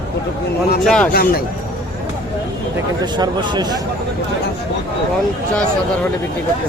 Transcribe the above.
50। দাম নাই। এটা কিন্তু সর্বশেষ 50,000 হলে বিক্রি করতে।